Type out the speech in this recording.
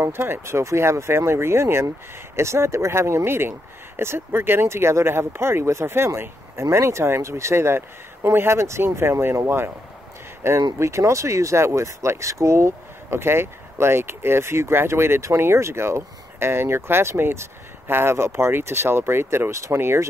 Time. So if we have a family reunion, it's not that we're having a meeting, it's that we're getting together to have a party with our family. And many times we say that when we haven't seen family in a while. And we can also use that with like school, okay? Like if you graduated 20 years ago and your classmates have a party to celebrate that it was 20 years